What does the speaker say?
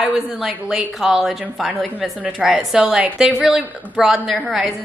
I was in like late college and finally convinced them to try it. So like they've really broadened their horizons.